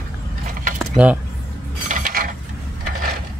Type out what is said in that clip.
Đó.